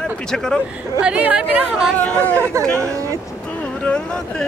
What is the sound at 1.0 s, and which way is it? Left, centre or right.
Speech, centre.